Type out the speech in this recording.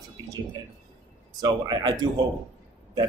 for BJ Penn. So I do hope that